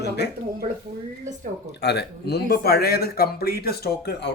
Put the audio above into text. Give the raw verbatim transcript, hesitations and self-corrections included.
നമ്മുടെ മുമ്പുള്ള full stock. അതെ, മുമ്പ് പഴയത് കംപ്ലീറ്റ് സ്റ്റോക്ക്.